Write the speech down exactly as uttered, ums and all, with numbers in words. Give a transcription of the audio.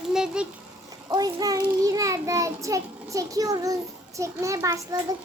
Özledik. O yüzden yine de çek, çekiyoruz. Çekmeye başladık.